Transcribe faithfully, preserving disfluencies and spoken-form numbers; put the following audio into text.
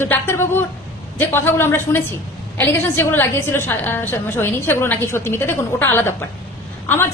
ডাক্তারবাবুর যে কথাগুলো আমরা শুনেছি, অ্যালিগেশন যেগুলো লাগিয়েছিল সোহিনী, সেগুলো নাকি সত্যি মিথ্যে, দেখুন ওটা আলাদা পার্ট। আমার।